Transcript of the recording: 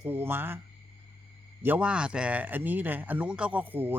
ขู่มา อย่าว่าแต่อันนี้เลยอันนู้นก็ขู่